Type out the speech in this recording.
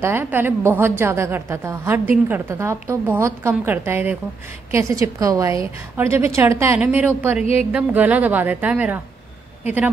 है। पहले बहुत ज़्यादा करता था, हर दिन करता था, अब तो बहुत कम करता है। देखो कैसे चिपका हुआ है ये। और जब ये चढ़ता है ना मेरे ऊपर, ये एकदम गला दबा देता है मेरा, इतना।